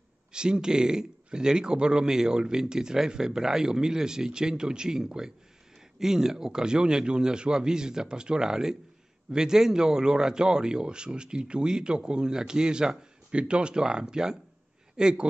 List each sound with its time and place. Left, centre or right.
0.3 s a man's voice: centre